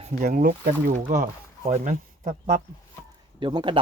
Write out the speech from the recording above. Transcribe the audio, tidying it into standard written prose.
ยังลุกกันอยู่ก็ปล่อยมันสักปั๊บ เดี๋ยวมันก็ดับ